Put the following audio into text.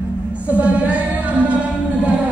Sebagai lambang negara.